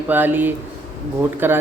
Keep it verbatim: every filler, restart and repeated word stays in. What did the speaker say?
Pali घोटकरां.